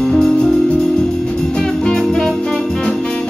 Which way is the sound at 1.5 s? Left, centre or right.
Centre.